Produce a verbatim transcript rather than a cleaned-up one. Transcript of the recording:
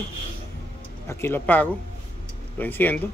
Aquí lo apago, lo enciendo.